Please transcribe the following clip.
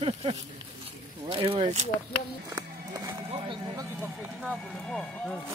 Wai, wai.